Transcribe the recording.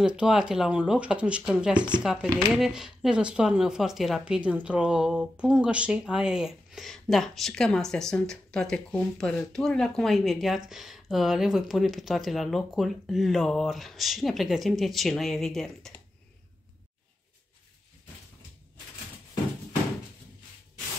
Toate la un loc și atunci când vrea să scape de ele, le răstoarnă foarte rapid într-o pungă și aia e. Da, și cam astea sunt toate cumpărăturile. Acum imediat le voi pune pe toate la locul lor și ne pregătim de cină, evident.